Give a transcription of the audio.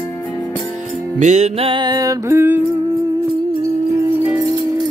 Midnight blue.